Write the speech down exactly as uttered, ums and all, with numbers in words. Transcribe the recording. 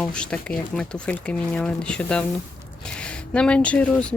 Знову ж таки, як ми туфельки міняли нещодавно. На менший розмір.